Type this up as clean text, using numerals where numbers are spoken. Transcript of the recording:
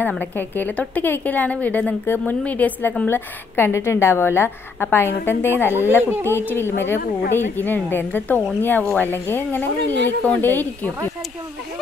നമ്മുടെ കിഴക്കയിൽ തൊട്ട് കിഴക്കയിലാണ് വീട്. നിങ്ങൾക്ക് മുൻ വീഡിയോസിലൊക്കെ നമ്മൾ കണ്ടിട്ടുണ്ടാവുമല്ലോ. അപ്പോൾ അതിനോട്ടെന്തേ നല്ല കുട്ടിയായിട്ട് വിൽമയുടെ കൂടെ ഇരിക്കുന്നുണ്ട്. എന്ത് തോന്നിയാവോ, അല്ലെങ്കിൽ ഇങ്ങനെ നീളിക്കൊണ്ടേയിരിക്കും.